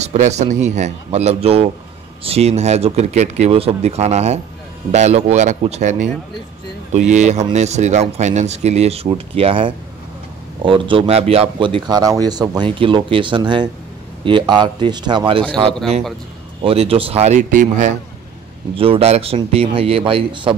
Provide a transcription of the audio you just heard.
Expression ही है, मतलब जो सीन है जो क्रिकेट के वो सब दिखाना है, डायलॉग वगैरह कुछ है नहीं। तो ये हमने श्रीराम फाइनेंस के लिए शूट किया है और जो मैं अभी आपको दिखा रहा हूँ ये सब वहीं की लोकेशन है। ये आर्टिस्ट है हमारे साथ में और ये जो सारी टीम है, जो डायरेक्शन टीम है, ये भाई सब।